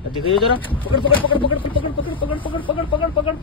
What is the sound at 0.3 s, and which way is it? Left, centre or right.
Speech, left.